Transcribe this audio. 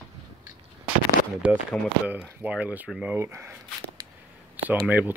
And it does come with a wireless remote, so I'm able